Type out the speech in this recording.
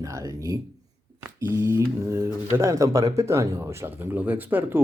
I zadałem tam parę pytań o ślad węglowy ekspertów.